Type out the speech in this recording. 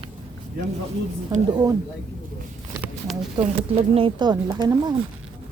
Andoon. Ah, itong itlog na ito, ang laki naman.